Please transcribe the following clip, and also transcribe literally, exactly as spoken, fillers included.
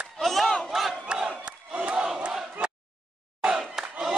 الله أكبر.